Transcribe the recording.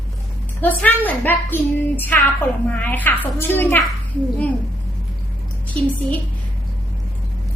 รสชาติเหมือนแบบกินชาผลไม้ค่ะ สดชื่นค่ะ ชิมซิ